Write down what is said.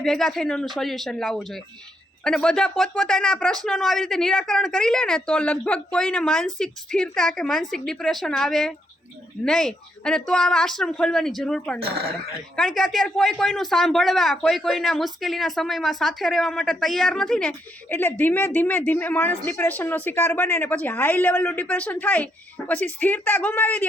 ભેગા થઈને એનું સોલ્યુશન લાવવું જોઈએ. અને બધા પોતપોતાના પ્રશ્નોનું આવી રીતે નિરાકરણ કરી લે ને, તો લગભગ કોઈને માનસિક સ્થિરતા કે માનસિક ડિપ્રેશન આવે નહીં અને તો આવા આશ્રમ ખોલવાની જરૂર પણ ન પડે. કારણ કે અત્યારે કોઈ કોઈનું સાંભળવા, કોઈ કોઈના મુશ્કેલીના સમયમાં સાથે રહેવા માટે તૈયાર નથી ને, એટલે ધીમે ધીમે ધીમે માણસ ડિપ્રેશનનો શિકાર બને ને પછી હાઈ લેવલનું ડિપ્રેશન થાય, પછી સ્થિરતા ગુમાવી દે.